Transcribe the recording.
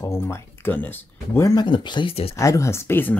Oh my goodness. Where am I going to place this? I don't have space in my